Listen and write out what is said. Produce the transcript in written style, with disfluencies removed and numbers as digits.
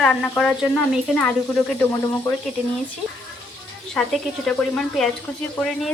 রান্না করার জন্য আমি এখানে আলুগুলোকে ডোমো ডোমো করে কেটে নিয়েছি, সাথে কিছুটা পরিমাণ পেঁয়াজ কুচি করে নিয়েছি।